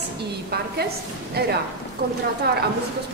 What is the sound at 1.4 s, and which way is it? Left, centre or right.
Mantra, right.